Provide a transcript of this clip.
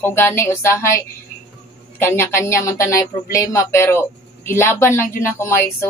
Ako gani usahay kanya-kanya man tanay problema, pero gilaban lang jud nako, mga igsoon.